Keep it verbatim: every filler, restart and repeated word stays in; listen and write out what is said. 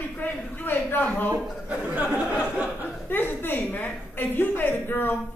Crazy, but you ain't dumb, ho. Here's the thing, man. If you date a girl